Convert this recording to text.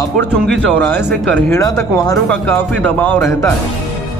हापुड़ चुंगी चौराहे से करहेड़ा तक वाहनों का काफी दबाव रहता है।